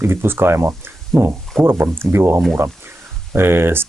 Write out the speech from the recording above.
Відпускаємо, ну, коропа білого амура. З